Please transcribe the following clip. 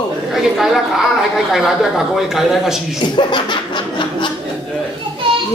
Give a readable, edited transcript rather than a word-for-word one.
ʻIkai ke kaila kia ʻAla, ʻikai kaila atu kia koe, kaila kia Sīsū.